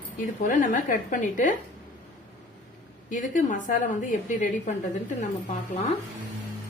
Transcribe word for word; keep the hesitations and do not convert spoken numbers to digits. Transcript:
இது போல நம்ம கட் பண்ணிட்டு இதுக்கு மசாலா வந்து எப்படி ரெடி பண்றதுன்ட்டு நம்ம பார்க்கலாம்.